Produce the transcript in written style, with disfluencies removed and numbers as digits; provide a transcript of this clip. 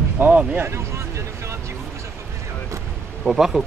Oh merde. Viens nous rejoindre, viens nous faire un petit coucou, ça fait plaisir. Bon, par contre.